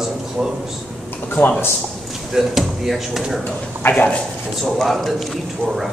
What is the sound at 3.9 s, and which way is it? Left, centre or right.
Speech, left.